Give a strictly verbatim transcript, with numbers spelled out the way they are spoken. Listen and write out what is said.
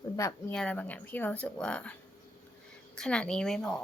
หรือแบบมีอะไรบางอย่างที่เรารู้สึกว่า ขนาดนี้เลยเหรอ